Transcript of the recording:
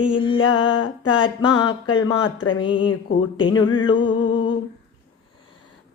ഇല്ലാത്താത്മാക്കൾ മാത്രമേ കൂട്ടിനുള്ളൂ.